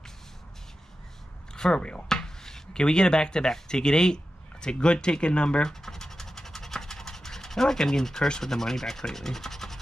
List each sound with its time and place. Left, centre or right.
1.5 s speech: left
2.0 s speech: centre
5.7 s scratch: centre
8.3 s rub: centre